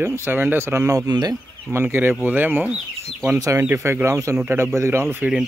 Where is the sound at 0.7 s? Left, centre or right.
Right.